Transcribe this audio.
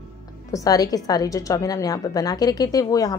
तो सारे के सारे जो चाउमीन हमने यहाँ पर बना के रखे थे वो यहाँ।